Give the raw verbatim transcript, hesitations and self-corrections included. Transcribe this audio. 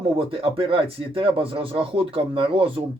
Операції треба з розрахунком на розум.